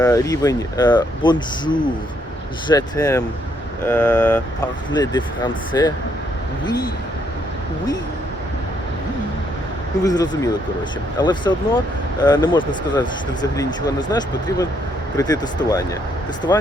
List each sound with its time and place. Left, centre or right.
0.0 s speech: centre
4.9 s speech: centre
10.0 s speech: centre